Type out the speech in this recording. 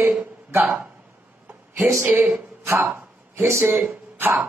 Ga. H A Ha. H A Ha.